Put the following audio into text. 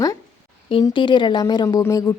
Interior எல்லாமே ரொம்பவுமே good.